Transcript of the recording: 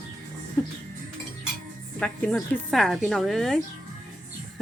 ลักกินมันพิซซ่าพี่น้องเอ้ย